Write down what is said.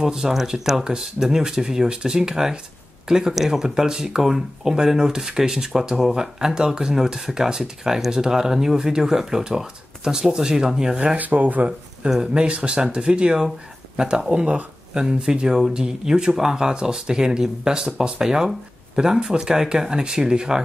Ervoor te zorgen dat je telkens de nieuwste video's te zien krijgt. Klik ook even op het belletje-icoon om bij de Notification Squad te horen en telkens een notificatie te krijgen zodra er een nieuwe video geüpload wordt. Ten slotte zie je dan hier rechtsboven de meest recente video met daaronder een video die YouTube aanraadt als degene die het beste past bij jou. Bedankt voor het kijken en ik zie jullie graag.